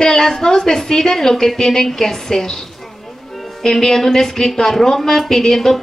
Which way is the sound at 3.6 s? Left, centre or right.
Centre.